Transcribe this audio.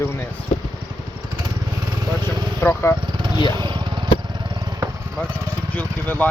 Вниз. Бачимо, трохи є. Бачимо, всі бджілки вилазять.